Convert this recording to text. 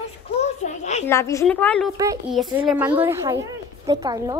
La Virgen de Guadalupe y ese es el hermano de Carlos.